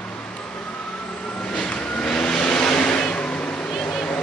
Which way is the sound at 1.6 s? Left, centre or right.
Left.